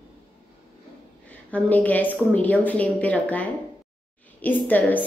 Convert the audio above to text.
हमने गैस को medium flame पे रखा है। इस तरह।